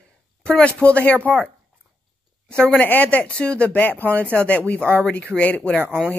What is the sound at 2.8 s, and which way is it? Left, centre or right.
Speech, left.